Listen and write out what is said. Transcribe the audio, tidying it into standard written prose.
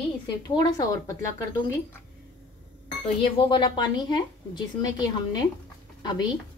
इसे थोड़ा सा और पतला कर दूंगी। तो ये वो वाला पानी है जिसमें कि हमने अभी